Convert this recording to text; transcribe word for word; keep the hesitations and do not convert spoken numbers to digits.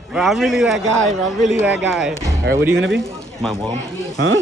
Bro, I'm really that guy, bro. I'm really that guy. All right, what are you gonna be? My mom. Huh?